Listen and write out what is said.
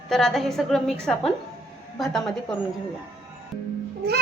तर आता हे सगळं मिक्स आपण भातामध्ये करून घेऊया.